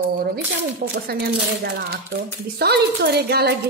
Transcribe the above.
Vediamo un po' cosa mi hanno regalato. Di solito regala.